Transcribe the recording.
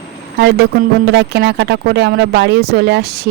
আর দেখুন বন্ধুরা, কেনাকাটা করে আমরা বাড়িও চলে আসছি।